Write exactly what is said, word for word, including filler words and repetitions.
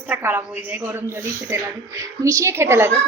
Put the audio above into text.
খারাপ হয়ে যায়, গরম জলই খেতে লাগে, মিশিয়ে খেতে লাগে।